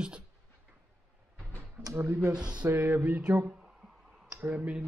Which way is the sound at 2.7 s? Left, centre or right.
Right.